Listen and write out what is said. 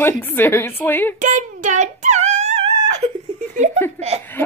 Like, seriously? Dun, dun, dun!